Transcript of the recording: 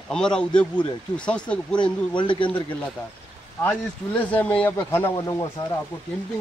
हमारा उदयपुर है, क्यों सबसे पूरे हिंदू वर्ल्ड के अंदर कहलाता है। आज इस चूल्हे से मैं यहाँ पे खाना बनाऊंगा सारा, आपको कैंपिंग।